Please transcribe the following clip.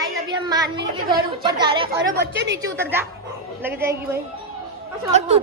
अभी हम मानवी के घर ऊपर जा रहे हैं और बच्चे नीचे उतर जा, लग जाएगी भाई। और तू।